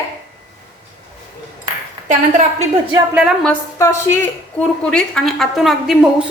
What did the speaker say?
त्यानंतर आपली भजी आपल्याला मस्त अशी कुरकुरीत आणि आतून अगदी मऊ.